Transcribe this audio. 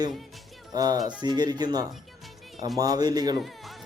സ്വീകരിക്കുന്ന മാവേലികളും.